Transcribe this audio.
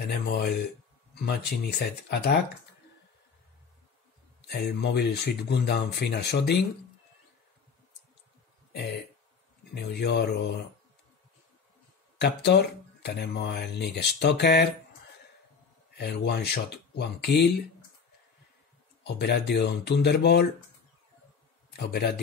Tenemos el Machinized Attack, el Mobile Suit Gundam Final Shooting, New York Captor, tenemos el Night Stalker, el One Shot One Kill, Operation Thunderbolt, Operation.